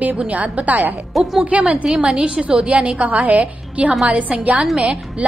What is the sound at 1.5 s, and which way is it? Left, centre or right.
A woman's voice, right.